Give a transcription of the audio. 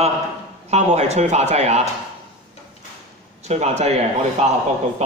酵母係催化劑啊，催化劑嘅，我哋化學角度。